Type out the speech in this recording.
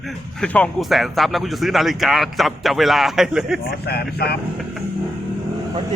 ช่องกูแสน sub นะกูจะซื้อนาฬิกาจับเวลาให้เลย ขอแสน sub.